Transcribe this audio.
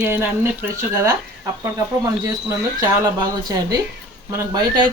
అయినా అన్నీ ఫ్రెష్ కదా, అప్పటికప్పుడు మనం చేసుకున్నందుకు చాలా బాగా వచ్చాయండి. మనకు బయట.